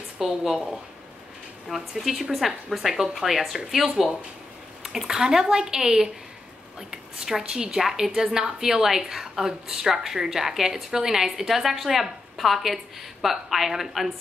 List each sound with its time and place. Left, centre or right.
0.2 s a woman's voice: centre
1.7 s a woman's voice: centre
6.8 s a sound: centre
7.2 s a woman's voice: centre